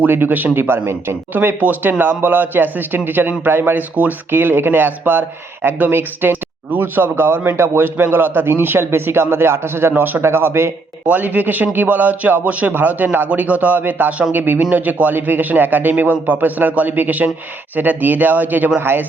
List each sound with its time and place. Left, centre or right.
0.1 s speech: right
4.3 s speech: right
9.9 s a man's voice: right
10.2 s a man's voice: right
11.1 s a man's voice: right